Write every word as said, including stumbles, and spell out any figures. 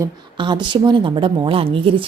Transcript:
ആദർശമോനെ നമ്മുടെ മോളെ അംഗീകരിച്ചു.